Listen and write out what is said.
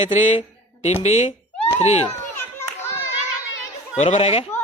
3, team B 3. बरोबर आहे काय?